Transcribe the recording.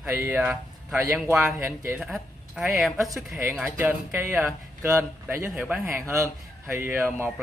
Thì thời gian qua thì anh chị thấy em ít xuất hiện ở trên cái kênh để giới thiệu bán hàng hơn. Thì một.